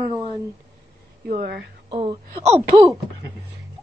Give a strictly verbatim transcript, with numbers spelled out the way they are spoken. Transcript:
On your oh oh poop.